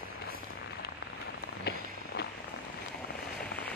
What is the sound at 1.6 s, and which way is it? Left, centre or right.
Walk, left.